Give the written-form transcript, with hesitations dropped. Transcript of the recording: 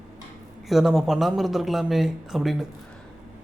இதை நம்ம பண்ணாமல் இருந்திருக்கலாமே அப்படின்னு.